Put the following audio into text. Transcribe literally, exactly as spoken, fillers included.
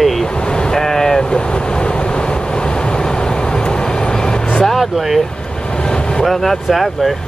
And sadly, well, not sadly,